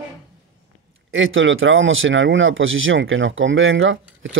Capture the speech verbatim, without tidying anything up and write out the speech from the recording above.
Esto lo trabamos en alguna posición que nos convenga. Esto